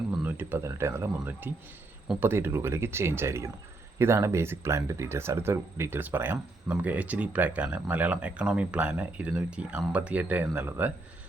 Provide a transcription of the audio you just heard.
318 എന്നുള്ളത് 338 രൂപയിലേക്ക് ചേഞ്ച് ആയിരിക്കുന്നു. ഇതാണ് ബേസിക് പ്ലാനിന്റെ ഡീറ്റെയിൽസ്. അടുത്തൊരു ഡീറ്റെയിൽസ് പറയാം. നമുക്ക് HD പാക്കാണ്. മലയാളം economy plan 258 എന്നുള്ളത്.